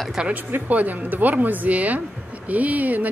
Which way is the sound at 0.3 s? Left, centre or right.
Right.